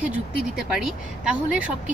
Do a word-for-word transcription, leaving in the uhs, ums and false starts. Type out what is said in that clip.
যুক্তি দিতে পারি, তাহলে সব।